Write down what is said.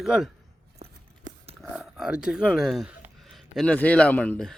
அடிச்சுக்கள் என்ன செய்யலாமண்டு.